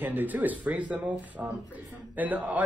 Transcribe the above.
Can do too is freeze them off. And I